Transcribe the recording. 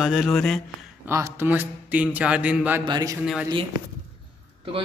बादल हो रहे हैं। आज तो मस्त 3-4 दिन बाद बारिश होने वाली है। तो।